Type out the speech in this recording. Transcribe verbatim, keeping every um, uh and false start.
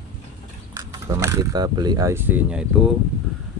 Pertama kita beli I C-nya itu.